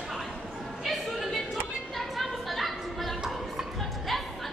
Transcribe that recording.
Izulu liduma intathakusa laduma laqhuma isiqhathu leza.